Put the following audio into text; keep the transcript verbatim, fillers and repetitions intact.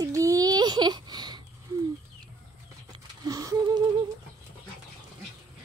Sige.